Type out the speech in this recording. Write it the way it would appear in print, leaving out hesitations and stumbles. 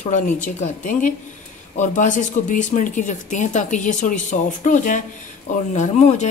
थोड़ा नीचे कर देंगे और बस इसको 20 मिनट की रखते हैं ताकि ये थोड़ी सॉफ्ट हो जाए और नरम हो जाए।